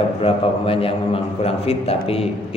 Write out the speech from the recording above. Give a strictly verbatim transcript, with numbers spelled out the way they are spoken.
Beberapa pemain yang memang kurang fit, tapi.